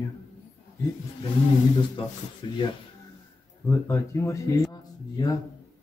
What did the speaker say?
И устранение недостатков. Судья В.А. Тимофеева, судья.